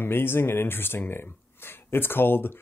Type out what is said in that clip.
Amazing and interesting name. It's called